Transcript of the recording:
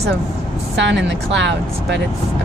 Of sun in the clouds, but it's a